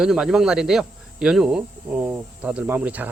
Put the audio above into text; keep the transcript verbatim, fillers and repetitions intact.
연휴 마지막 날인데요. 연휴 어, 다들 마무리 잘.